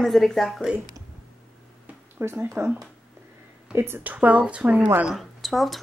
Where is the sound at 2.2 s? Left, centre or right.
Right.